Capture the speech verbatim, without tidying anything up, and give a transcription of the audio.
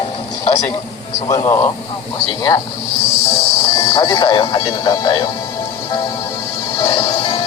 Ah, sige. Subuan mo ako? O, sige nga. Hati tayo. Hati na lang tayo.